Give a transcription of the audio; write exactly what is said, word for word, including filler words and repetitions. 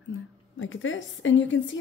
Like this, and you can see